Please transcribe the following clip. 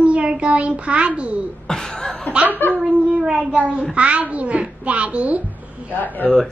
You're going potty. That's when you were going potty, Daddy. Got ya.